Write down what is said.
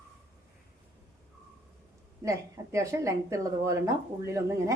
അല്ലേ? അത്യാവശ്യം ലെങ്ത് ഉള്ളതുപോലെ ഉണ്ടാവും. ഉള്ളിലൊന്നിങ്ങനെ.